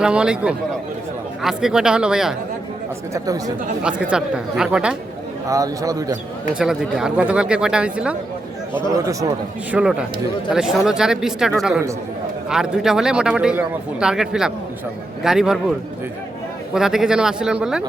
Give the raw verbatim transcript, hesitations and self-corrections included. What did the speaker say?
আসসালামু আলাইকুম। আজকে কয়টা হলো ভাইয়া? আজকে চারটা হয়েছে। আজকে চারটা। আর কয়টা? আর ইনশাল্লাহ দুইটা। ইনশাল্লাহ দুইটা। আর গতকালকে কয়টা হয়েছিল? কত হয়েছে? ষোলোটা। ষোলোটা। তাহলে ষোলো চারে বিশটা টোটাল হলো। আর দুইটা হলে মোটামুটি হলে আমার full। Target fill up. ইনশাল্লাহ। গাড়ি ভরপুর। জি জি। কোথা থেকে যেন আসছিলেন বললেন?